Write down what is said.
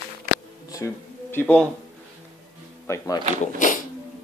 To people like my people.